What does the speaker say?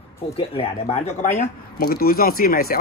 Phụ kiện lẻ để bán cho các bác nhé. Một cái túi gioăng sim này sẽ.